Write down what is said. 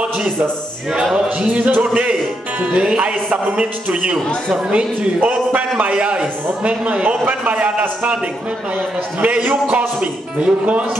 Jesus, Lord Jesus, today I submit to you. I submit to you. Open my eyes. Open my eyes. Open my understanding. Open my understanding. May you cause me May you cause